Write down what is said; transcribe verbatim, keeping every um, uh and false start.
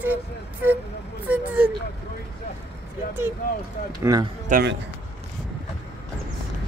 No, tam.